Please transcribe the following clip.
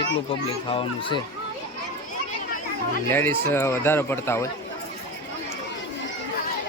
એટલું પબ્લિક ખાવાનું છે. લેડીઝ વધારે પડતા હોય.